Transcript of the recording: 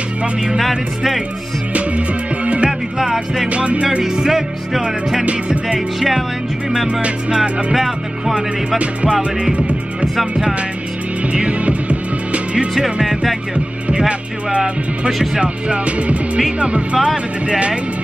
From the United States. Nabby Vlogs, day 136, still in a 10 beats a day challenge. Remember, it's not about the quantity, but the quality. But sometimes you too, man, thank you. You have to push yourself. So, beat number 5 of the day.